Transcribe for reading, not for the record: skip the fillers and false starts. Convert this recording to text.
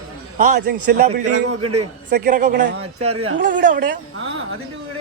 ആ ജംഗ്ഷനിലെ ബിൽഡിംഗ് സക്കീറൊക്കെ നോക്കണേ. നിങ്ങളെ വീട് അവിടെ? അതിന്റെ വീട്.